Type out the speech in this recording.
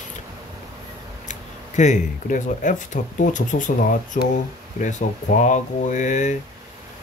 오케이. 그래서 after 또 접속사 나왔죠. 그래서 과거에.